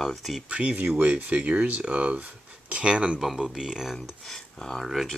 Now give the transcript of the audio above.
Of the preview wave figures of Canon Bumblebee and Revenge of